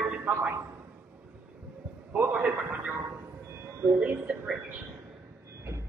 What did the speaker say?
スタンバイ。ポート閉鎖完了。 Release the bridge.